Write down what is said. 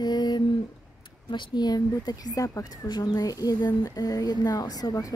Właśnie był taki zapach tworzony. Jedna osoba, która